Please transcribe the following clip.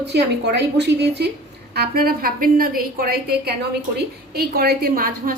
আমি কড়াই বসিয়ে দিয়েছি। আপনারা ভাববেন না যে এই কড়াইতে কেন আমি করি। এই কড়াইতে মাছ।